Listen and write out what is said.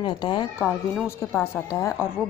रहता है, कॉर्विनो उसके पास आता है और वो।